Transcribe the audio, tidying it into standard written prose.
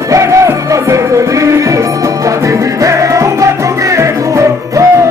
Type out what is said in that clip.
Pra ser feliz, já viveu um gato que ecoou.